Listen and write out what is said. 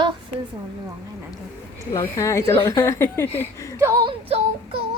คือสวนหลวงให้นะ จะร้องไห้จะร้องไห้ จงจงกู